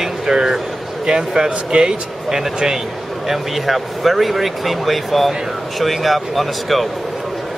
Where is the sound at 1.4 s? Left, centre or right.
Right.